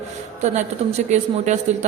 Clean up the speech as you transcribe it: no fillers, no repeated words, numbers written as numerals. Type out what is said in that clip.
तर नाहीतर तुमचे केस मोठे असतील तर.